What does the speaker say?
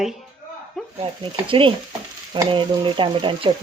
રાતની ખીચડી અને ડુંગળી ટામેટાની ચટણી.